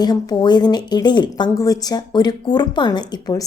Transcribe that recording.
അദ്ദേഹം പോയതിന് ഇടയിൽ പങ്കുവച്ച ഒരു കുറിപ്പാണ് ഇപ്പോൾ.